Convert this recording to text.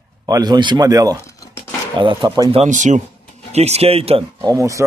Olha, eles vão em cima dela, ó. Ela tá pra entrar no cio. O que que você quer aí, Tano? Ó o monstrão.